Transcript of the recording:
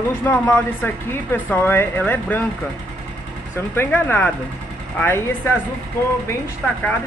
A luz normal disso aqui, pessoal, ela é branca, se eu não estou enganado. Aí esse azul ficou bem destacado.